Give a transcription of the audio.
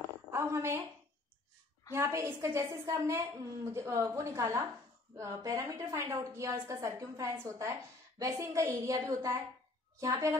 अब हमें यहाँ पे इसका जैसे इसका हमने वो निकाला, parameter find out किया, इसका सर्कमफ्रेंस होता है, वैसे इनका एरिया भी होता है। यहाँ पे अगर